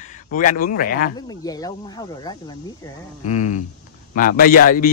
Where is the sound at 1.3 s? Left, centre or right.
Centre.